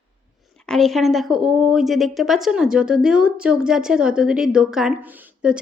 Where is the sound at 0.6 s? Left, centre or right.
Centre.